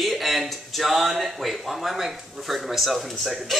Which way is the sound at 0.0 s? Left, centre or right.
Centre.